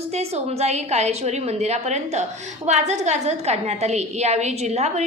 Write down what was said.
ते सोमजाई काळेश्वरी मंदिरापर्यंत वाजत गाजत काढण्यात आली. यावेळी जिल्हा